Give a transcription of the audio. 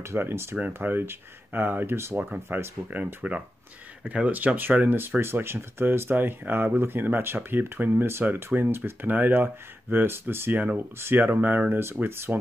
To that Instagram page. Give us a like on Facebook and Twitter. Okay, let's jump straight in this free selection for Thursday. We're looking at the matchup here between the Minnesota Twins with Pineda versus the Seattle Mariners with